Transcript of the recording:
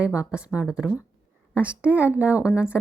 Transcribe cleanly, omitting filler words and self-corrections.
ವಾಪಸ್ ಮಾಡಿದ್ರು. ಅಷ್ಟೇ ಅಲ್ಲ, ಒಂದೊಂದು ಸಲ.